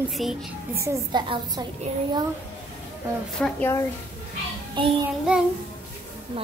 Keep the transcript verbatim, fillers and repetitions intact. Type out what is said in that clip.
See, this is the outside area, or front yard, and then.